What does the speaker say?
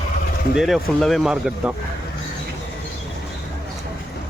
இந்த ஏரியா ஃபுல்லாகவே மார்க்கெட் தான்.